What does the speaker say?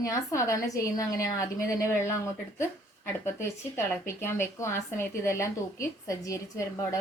ഞാൻ സാധാരണ ചെയ്യുന്ന അങ്ങനെയാണ്. ആദ്യമേ തന്നെ വെള്ളം അങ്ങോട്ടെടുത്ത് അടുപ്പത്ത് വെച്ച് തിളപ്പിക്കാൻ വെക്കും. ആ സമയത്ത് ഇതെല്ലാം തൂക്കി സജ്ജീകരിച്ച് വരുമ്പോൾ അവിടെ